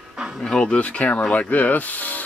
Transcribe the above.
Let me hold this camera like this.